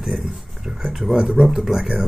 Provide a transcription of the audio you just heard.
In, because I've had to either rub the black out.